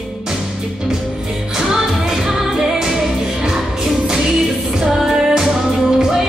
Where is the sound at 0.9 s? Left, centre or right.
Centre.